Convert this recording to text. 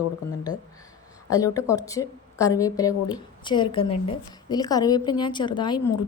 കൊടുക്കുന്നുണ്ട്. അതിലോട്ട് കുറച്ച് കറിവേപ്പില കൂടി ചേർക്കുന്നുണ്ട്. ഇതിൽ കറിവേപ്പില ഞാൻ ചെറുതായി.